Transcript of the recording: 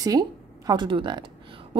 See how to do that.